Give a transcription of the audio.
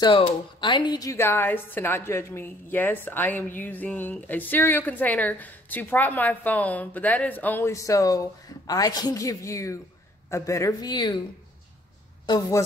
So I need you guys to not judge me. Yes, I am using a cereal container to prop my phone, but that is only so I can give you a better view of what's